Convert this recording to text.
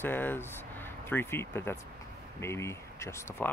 Says 3 feet, but that's maybe just the flower.